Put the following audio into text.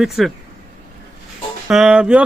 Fixed rate.